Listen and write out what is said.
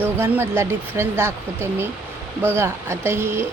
दोघांमधला डिफरन्स दाखवते मी. बघा आता ही.